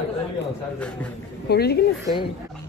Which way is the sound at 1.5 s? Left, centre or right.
Left.